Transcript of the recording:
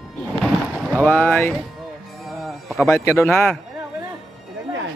Bye-bye. Pakabait ka doon ha.